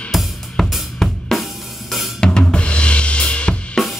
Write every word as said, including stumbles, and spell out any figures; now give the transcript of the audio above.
(no speech)